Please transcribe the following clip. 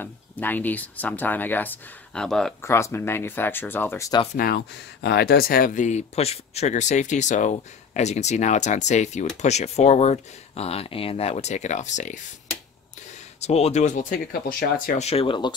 90s sometime, I guess. But Crosman manufactures all their stuff now. It does have the push trigger safety, so as you can see now it's on safe. You would push it forward, and that would take it off safe. So what we'll do is we'll take a couple shots here. I'll show you what it looks